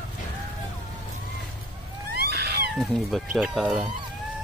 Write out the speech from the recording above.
बच्चा खा रहा है।